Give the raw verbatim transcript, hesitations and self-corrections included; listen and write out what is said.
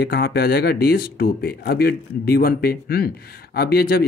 कहाँ पे आ जाएगा, डी टू पे। अब ये डी वन पे, हम्म अब ये जब।